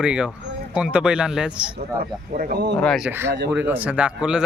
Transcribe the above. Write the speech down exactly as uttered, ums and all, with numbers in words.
कोरेगाव. कोणतं बैल आणलंय आज? राजा. कोरेगावचं दाखवलं.